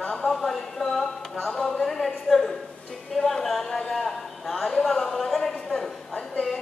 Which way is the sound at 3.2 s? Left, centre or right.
Centre.